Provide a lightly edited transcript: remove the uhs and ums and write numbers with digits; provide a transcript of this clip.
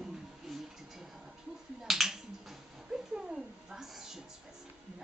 Gelegte Temperaturfühler messen die Bitte. Was schützt besser?